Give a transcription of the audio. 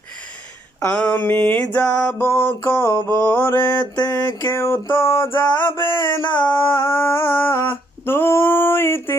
আমি যাব কবরেতে, কেউ তো যাবে না। দুই।